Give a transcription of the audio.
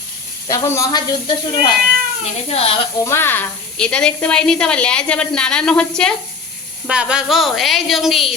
তখন মহাযুদ্ধ শুরু হয়, দেখেছো? আবার ওমা, এটা দেখতে পাইনি তো, আবার ল্যাজ আবার নাড়ানো হচ্ছে। বাবা গো, এই জঙ্গি।